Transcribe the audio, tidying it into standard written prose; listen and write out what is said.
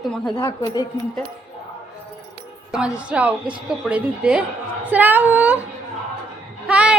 तुम्हाला दाखवते एक मिनिट. माझी श्राव कशी कपडे धुते. श्राव, हाय.